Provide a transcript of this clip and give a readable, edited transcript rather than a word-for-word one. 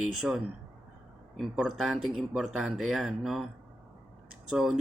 Importanteng importante yan, no? So, hindi